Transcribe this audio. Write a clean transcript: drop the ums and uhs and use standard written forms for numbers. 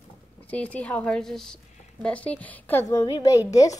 So you see how hers is messy? Because when we made this